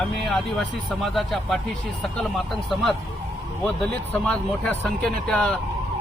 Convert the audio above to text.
आम्ही आदिवासी समाजाच्या पाठीशी सकल मातंग समाज व दलित समाज मोठ्या संख्येने त्या.